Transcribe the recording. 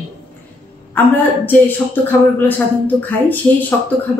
আমরা যে শক্ত খাবারগুলো সাধারণত খাই, সেই শক্ত খাবার।